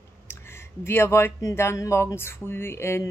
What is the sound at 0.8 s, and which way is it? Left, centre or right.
Speech, left.